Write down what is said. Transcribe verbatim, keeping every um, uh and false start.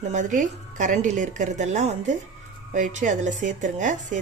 இந்த மாதிரி கரண்டியில் இருக்கிறதெல்லாம் வந்து வழித்து அதில் சேர்த்துருங்க. சே.